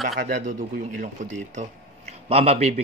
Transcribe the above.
Baka dadudugo yung ilong ko dito. Baka mabibig.